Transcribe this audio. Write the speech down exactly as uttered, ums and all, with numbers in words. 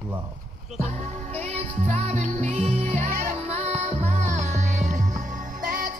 Love. It's driving me out of my mind. That's